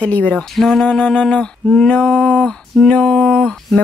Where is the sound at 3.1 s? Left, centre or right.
Left.